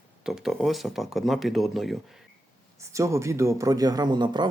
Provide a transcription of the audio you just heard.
Тобто ось отак, одна під одною. З цього відео про діаграму направлення.